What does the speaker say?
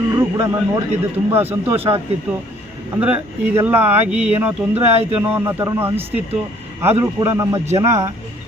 ಎಲ್ಲರೂ ಕೂಡ ನಾನು ನೋಡ್ತಿದ್ದೆ, ತುಂಬ ಸಂತೋಷ ಆಗ್ತಿತ್ತು. ಅಂದರೆ ಇದೆಲ್ಲ ಆಗಿ ಏನೋ ತೊಂದರೆ ಆಯ್ತೇನೋ ಅನ್ನೋ ಥರನೂ ಅನಿಸ್ತಿತ್ತು. ಆದರೂ ಕೂಡ ನಮ್ಮ ಜನ.